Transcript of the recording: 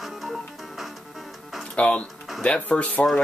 That first fart